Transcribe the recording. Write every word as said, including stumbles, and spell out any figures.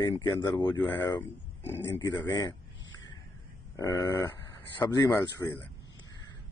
इनके अंदर वो जो है इनकी रगें हैं, सब्जी माइल सफ़ेद है।